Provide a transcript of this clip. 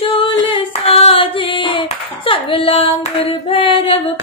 शूल साजे, संग लांगुर भैरव।